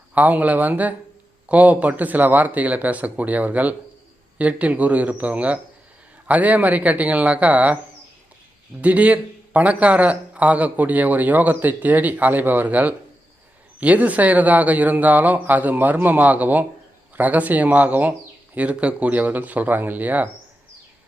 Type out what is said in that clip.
அவங்கள வந்து கோவப்பட்டு சில வார்த்தைகளை பேசக்கூடியவர்கள் எட்டில் குரு இருப்பவங்க. அதே மாதிரி கேட்டிங்கன்னாக்கா திடீர் பணக்கார ஆகக்கூடிய ஒரு யோகத்தை தேடி அலைபவர்கள். எது செய்கிறதாக இருந்தாலும் அது மர்மமாகவும் ரகசியமாகவும் இருக்கக்கூடியவர்கள் சொல்கிறாங்க இல்லையா?